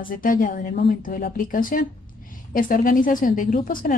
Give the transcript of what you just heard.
Detallado en el momento de la aplicación. Esta organización de grupos será